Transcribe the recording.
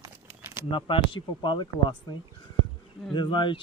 На перший попали класний. Не знаю,